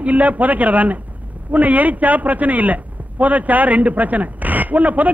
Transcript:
இல்ல புதைக்கிறதான்னு. உன்னை எரிச்சா பிரச்சனை இல்ல, புதைச்சா ரெண்டு பிரச்சனை. உன்னை புதை.